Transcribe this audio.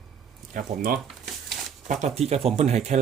ครับผมเนาะ ปกติครับผมเพิ่นให้แค่